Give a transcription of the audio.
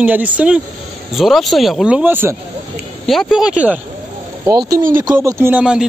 Mingga deysizmi? Zo'r opsiga, qulluq bo'lsin. Gap yo'q, akalar. 6000 ga Cobalt minaman.